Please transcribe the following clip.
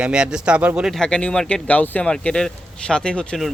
আমি অ্যাড্রেসটা আবার বলি, ঢাকা নিউ মার্কেট, গাউসিয়া মার্কেটের সাথে হচ্ছে নূর।